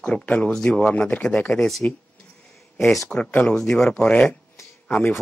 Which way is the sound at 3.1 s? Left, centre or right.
Centre.